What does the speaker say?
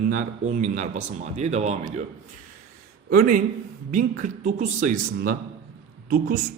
Binler, on binler basamağı diye devam ediyor. Örneğin 1049 sayısında 9.